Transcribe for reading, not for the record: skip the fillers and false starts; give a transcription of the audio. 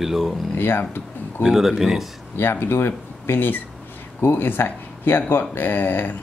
Below. Yeah, to go below the penis. Yeah, below the penis. Go inside. Here got.